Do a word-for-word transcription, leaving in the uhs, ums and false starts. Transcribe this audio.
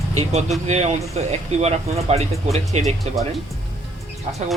এই পদ্ধতিতে অন্তত একটিবার আপনারা বাড়িতে করে খেয়ে দেখতে পারেন। আশা।